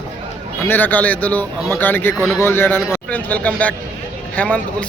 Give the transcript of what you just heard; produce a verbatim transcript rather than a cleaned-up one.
అన్ని రకాల ఎద్దులు అమ్మకానికి, కొనుగోలు చేయడానికి. Friends, welcome back Hemanth bulls.